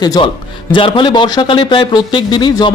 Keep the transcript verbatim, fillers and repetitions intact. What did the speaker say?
জল, যার ফলে বর্ষাকালে প্রায় প্রত্যেক দিনই জমা।